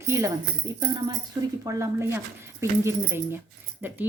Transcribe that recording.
கீழே வந்துடுது. இப்போ நம்ம சுருக்கி போடலாம் இல்லையா? இப்போ இங்கிருந்து வைங்க. இந்த டி.